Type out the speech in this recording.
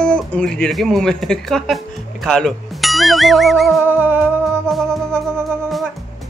उंगली दे रखी मुंह में, खा लो।